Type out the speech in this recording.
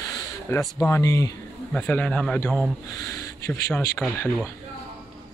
الاسباني مثلا هم عندهم، شوف شلون اشكال حلوة.